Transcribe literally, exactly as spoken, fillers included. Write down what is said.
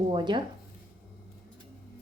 Одяг.